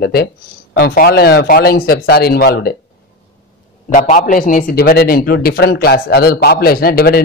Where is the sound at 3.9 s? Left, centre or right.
Left.